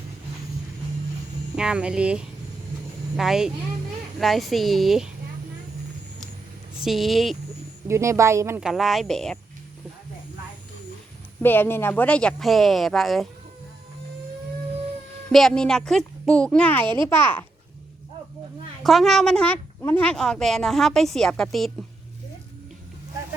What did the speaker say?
งามอีหลี หลาย หลายสี สีอยู่ในใบมันก็หลายแบบ แบบนี้นะบ่ได้อยากแผ่ป้าเอ้ย แบบนี้นะคือปลูกง่ายอะลิป้า ของเฮามันหัก มันหักออกแต่นะเฮาไปเสียบกระติด